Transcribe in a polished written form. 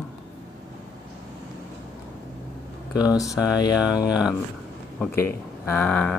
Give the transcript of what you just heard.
Kesayangan. Oke. Nah,